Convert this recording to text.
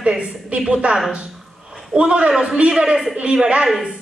Diputados, uno de los líderes liberales.